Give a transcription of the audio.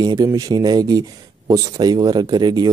यहीं पे मशीन आएगी, वो सफाई वगैरह करेगी।